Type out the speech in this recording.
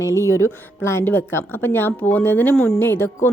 ഈ ഒരു പ്ലാന്റ് വെക്കാം. അപ്പം ഞാൻ പോകുന്നതിന് മുന്നേ ഇതൊക്കെ.